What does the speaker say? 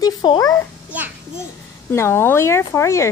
4? Yeah. No, you're 4 years.